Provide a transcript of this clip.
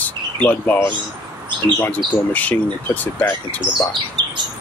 Blood volume and runs it through a machine and puts it back into the body.